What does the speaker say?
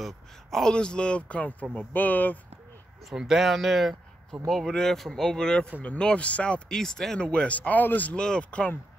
All this love come from above, from down there, from over there, from over there, from the north, south, east, and the west. All this love come.